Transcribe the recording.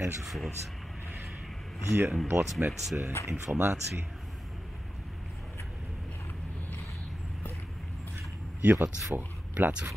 Enzovoort. Hier een bord met informatie. Hier wat voor plaatsen voor.